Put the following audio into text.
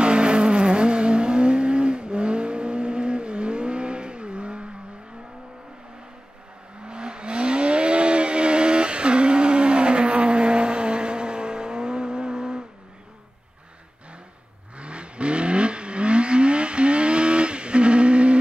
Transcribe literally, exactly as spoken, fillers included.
(no speech)